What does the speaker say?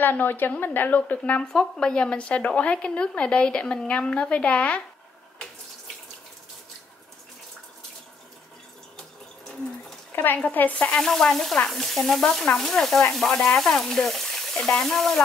Là nồi trứng mình đã luộc được 5 phút, bây giờ mình sẽ đổ hết cái nước này đi để mình ngâm nó với đá. Các bạn có thể xả nó qua nước lạnh cho nó bớt nóng rồi các bạn bỏ đá vào cũng được, để đá nó.